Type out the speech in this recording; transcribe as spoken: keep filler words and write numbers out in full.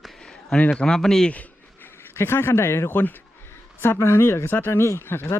อันนี้เราก็มาปะนี่อีก คล้ายๆคันไดเลยทุกคน ซัดมาทางนี้แล้วก็ซัดทางนี้แล้วก็ซัด